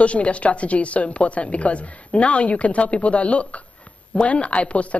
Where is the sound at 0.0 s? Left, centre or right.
Left.